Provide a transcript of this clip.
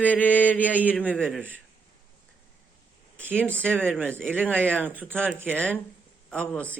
Verir ya 20 verir. Kimse vermez. Elin ayağını tutarken ablası.